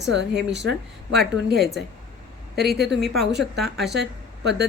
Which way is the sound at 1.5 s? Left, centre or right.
Centre.